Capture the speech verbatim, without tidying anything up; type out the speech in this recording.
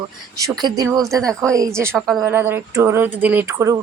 সুখের দিন বলতে দেখো, এই যে সকালবেলা ধরো একটু হলেও যদি লেট করে।